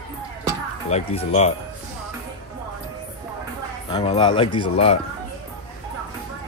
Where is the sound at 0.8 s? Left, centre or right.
Centre.